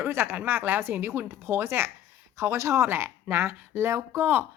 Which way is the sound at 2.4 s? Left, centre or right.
Right.